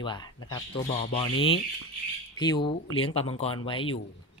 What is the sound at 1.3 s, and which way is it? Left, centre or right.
Speech, left.